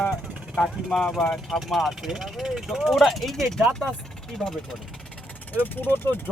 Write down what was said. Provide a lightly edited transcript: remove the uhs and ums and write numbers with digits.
কাকিমা বা ঠাম্মা আছে, তো ওরা এই যে যাতায়াত কিভাবে করে? এটা পুরো তো।